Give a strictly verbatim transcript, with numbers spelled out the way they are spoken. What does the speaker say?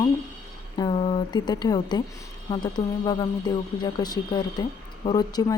मग तिथे ठेवते. आता तुम्ही बघा मी देवपूजा कशी करते. रोजची माझी.